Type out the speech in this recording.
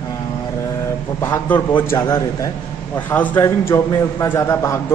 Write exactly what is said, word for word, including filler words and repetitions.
और भाग दौड़ बहुत ज़्यादा रहता है। और house driving job में उतना ज़्यादा भाग दौड़।